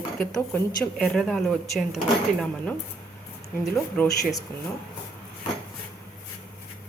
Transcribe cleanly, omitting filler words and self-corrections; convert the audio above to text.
కొంచెం ఎర్రదాలు వచ్చేంత వరకు ఇలా మనం ఇందులో రోస్ట్ చేసుకుందాం.